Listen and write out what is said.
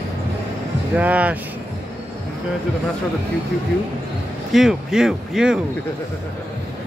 Gosh. He's gonna do the master of the pew pew pew. Pew pew pew.